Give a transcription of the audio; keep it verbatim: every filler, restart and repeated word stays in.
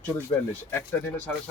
চল্লিশ বিয়াল্লিশ, একটা নিলে সাড়ে।